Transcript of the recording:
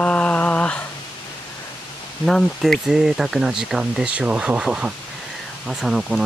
ー、なんて贅沢な時間でしょう。朝のこの